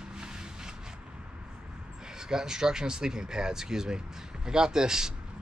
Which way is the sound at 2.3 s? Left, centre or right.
Right.